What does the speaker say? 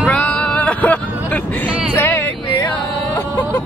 Road, take me home.